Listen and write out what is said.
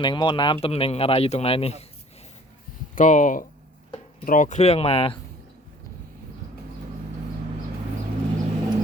แหน่งหม้อน้ำตำแหน่งอะไรอยู่ตรงไหนนี่ ก็ รอเครื่องมา